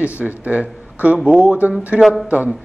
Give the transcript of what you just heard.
있을 때 그 모든 드렸던